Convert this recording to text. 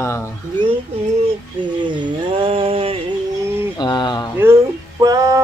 Lupa.